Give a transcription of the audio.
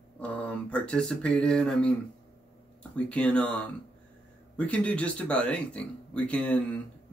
Participate in. I mean, we can do just about anything. We can